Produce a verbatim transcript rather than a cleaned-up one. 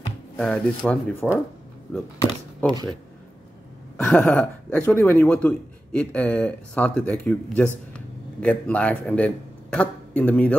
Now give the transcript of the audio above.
Uh, this one before. Look, that's okay. Actually, when you want to eat a salted egg, you just get knife and then cut in the middle.